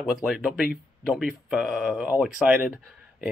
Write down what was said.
With don't be all excited.